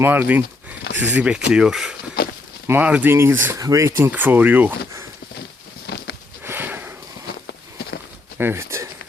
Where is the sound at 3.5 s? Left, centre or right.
Right.